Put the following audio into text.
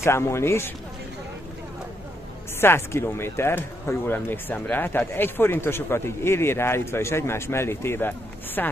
Számolni is. 100 kilométer, ha jól emlékszem rá, tehát egy forintosokat így élére állítva és egymás mellé téve 100.